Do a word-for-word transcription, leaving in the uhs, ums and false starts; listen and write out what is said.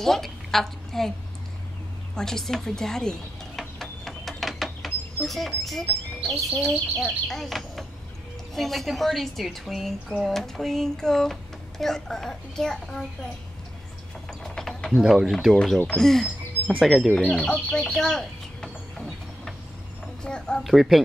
Look after. Hey, why don't you sing for Daddy? Sing like the birdies do. Twinkle, twinkle. No, the door's open. Looks like I do it anyway. Can we paint?